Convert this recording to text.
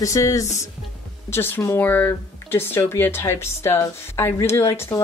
This is just more dystopia type stuff. I really liked the